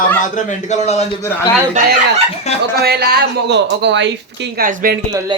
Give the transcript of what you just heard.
మాత్రం ఎంటికలు ఉండాలని చెప్పి కాదు, భయంగా ఒకవేళ ఒక వైఫ్ కి ఇంకా హస్బెండ్ కి లొల్లి.